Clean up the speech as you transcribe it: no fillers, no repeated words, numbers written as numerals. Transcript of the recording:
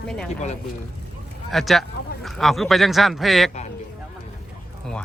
แม่นหยัง ที่บอระบือ อาจจะเอาคือไปจังสั้นพระเอก บ้านอยู่ หัว